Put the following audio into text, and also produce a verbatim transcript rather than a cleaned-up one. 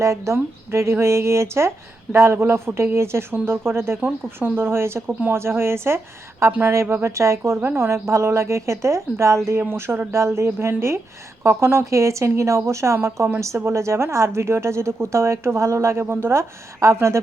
একদম রেডি হয়ে গিয়েছে। ডালগুলো ফুটে গিয়েছে সুন্দর করে, দেখুন খুব সুন্দর হয়েছে, খুব মজা হয়েছে। আপনারা এভাবে ট্রাই করবেন, অনেক ভালো লাগে খেতে। ডাল দিয়ে, মুসুরের ডাল দিয়ে ভেন্ডি কখনও খেয়েছেন কিনা অবশ্যই আমার কমেন্টসে বলে যাবেন। আর ভিডিওটা যদি কোথাও একটু ভালো লাগে বন্ধুরা, আপনাদের।